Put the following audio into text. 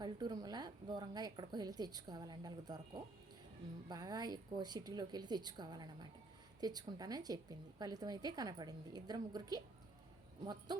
పల్లెటూరు మూల దూరంగా ఎక్కడికో వెళ్ళి తెచ్చుకోవాలండి, వాళ్ళకి దొరకవు. బాగా ఎక్కువ సిటీలోకి వెళ్ళి తెచ్చుకోవాలన్నమాట. తెచ్చుకుంటానని చెప్పింది. ఫలితం అయితే కనపడింది. ఇద్దరు ముగ్గురికి మొత్తం.